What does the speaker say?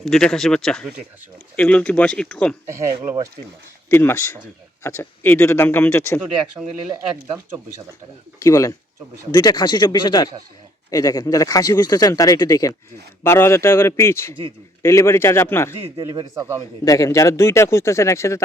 দুইটা খাসি বাচ্চা? দুইটি খাসি বাচ্চা। এগুলোর কি বয়স একটু কম? হ্যাঁ, এগুলো বয়স 3 মাস। 3 মাস। জি ভাই। আচ্ছা, এই দুটোর দাম কেমন চাচ্ছেন? দুটি একসঙ্গে নিলে একদম 24,000 টাকা। কি বলেন? 24,000। দুইটা খাসি 24,000? খাসি, হ্যাঁ। এই দেখেন, যারা খাসি খুঁজতেছেন তারা একটু দেখেন। জি। 12,000 টাকা করে পিস। জি। ডেলিভারি চার্জ আপনার? জি, ডেলিভারি চার্জ আমি দিয়ে। দেখেন, যারা দুইটা খুঁজতেছেন একসাথে।